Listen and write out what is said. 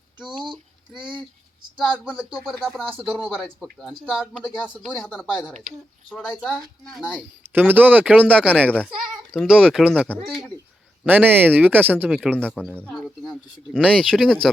2 3 start म्हणलं तोपर्यंत आपण असं धरून उभं राहायचं फक्त. आणि स्टार्ट म्हणलं की असं दोन्ही हाताने पाय धरायचा, सोडायचा नाही. तुम्ही दोघं खेळून दाखवा ना एकदा. तुम्ही दोघं खेळून दाखवा ना. इकडे इकडे. नाही नाही, विकास आणि तुम्ही खेळून दाखवा ना एकदा. मग तुम्ही आमची शूटिंग. नाही, शूटिंगच चालू.